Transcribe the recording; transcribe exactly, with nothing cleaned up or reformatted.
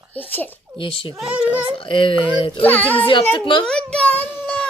Yeşil. Yeşil koyacağız. Evet. Örüntümüzü yaptık mı?